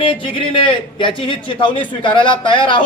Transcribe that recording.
जिगरीने त्याची ही चिथावणी स्वीकारायला तयार आहोत.